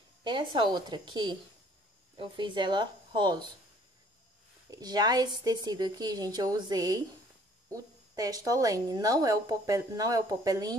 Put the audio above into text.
Essa outra aqui, eu fiz ela rosa. Já esse tecido aqui, gente, eu usei o Testolene. Não é o popelim,